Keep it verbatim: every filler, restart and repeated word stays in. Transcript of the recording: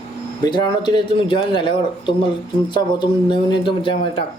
मित्रांनो, तिथे तुम्ही जॉईन झाल्यावर तुम्हाला तुमचा तुम नवीन नवीन तुम्ही त्यामध्ये टाक.